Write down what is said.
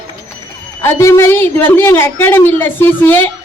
அதே மாதிரி இது வந்து எங்கள் அகாடமியில் சிசிஏ.